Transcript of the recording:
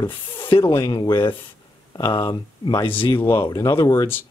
Fiddling with my Z load. In other words,